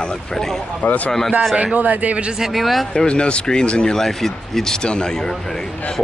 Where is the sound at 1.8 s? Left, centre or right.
Right.